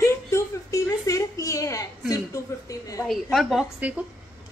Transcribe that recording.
250 में सिर्फ ये है, सिर्फ 250 में। वही, और बॉक्स देखो।